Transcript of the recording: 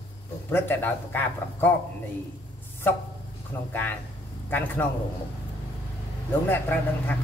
ប្រព្រឹត្តទៅដោយប្រការប្រកបនៃសុខក្នុងការកាន់ខ្នងរងមុខ។ លោកអ្នកត្រូវដឹងថា។